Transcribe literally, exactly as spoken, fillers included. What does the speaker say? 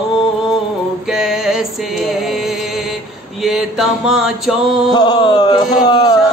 कैसे ये तमाचों के।